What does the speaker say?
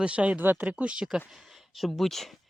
Лишаю 2-3 кущика, щоб бути.